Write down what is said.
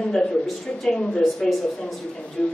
That you're restricting the space of things you can do.